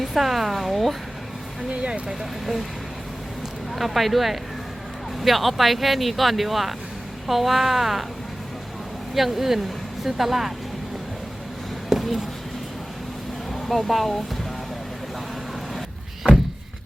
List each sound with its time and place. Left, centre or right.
0.0 s speech: centre
1.7 s speech: right
2.0 s speech: centre
3.7 s speech: centre
9.1 s speech: centre
11.9 s a sound: centre
13.5 s speech: centre